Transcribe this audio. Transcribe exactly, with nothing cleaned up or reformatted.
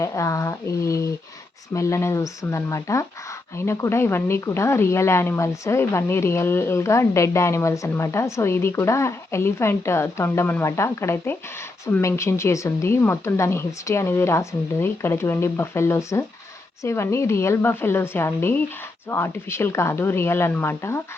ఈ స్మెల్ అనేది వస్తుందన్నమాట. అయినా కూడా ఇవన్నీ కూడా రియల్ యానిమల్స్, ఇవన్నీ రియల్గా డెడ్ యానిమల్స్ అనమాట. సో ఇది కూడా ఎలిఫెంట్ తొండం అనమాట. అక్కడైతే సో మెన్షన్ చేసింది, మొత్తం దాని హిస్టరీ అనేది రాసి ఉంటుంది. ఇక్కడ చూడండి బఫెలోస్. సో ఇవన్నీ రియల్ బఫెలోసే అండి, సో ఆర్టిఫిషియల్ కాదు, రియల్ అనమాట.